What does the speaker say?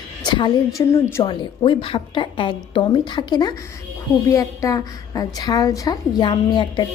ঝালের জন্য জলে ওই ভাবটা একদমই থাকে না। খুবই একটা ঝাল ঝাল ইয়াম্মি একটা।